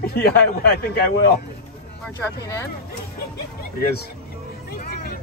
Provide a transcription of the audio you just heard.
Yeah, I think I will. We're dropping in? Because.